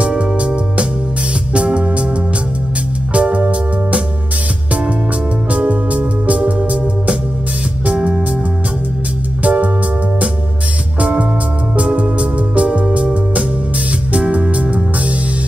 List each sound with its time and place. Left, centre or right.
0.4 s music: right
3.1 s music: right
5.7 s music: right
9.4 s music: right
11.0 s music: right